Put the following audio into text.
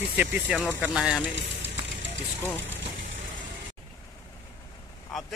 Safety से unload करना है हमें इसको। आप।